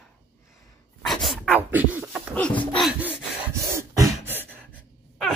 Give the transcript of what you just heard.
Ow.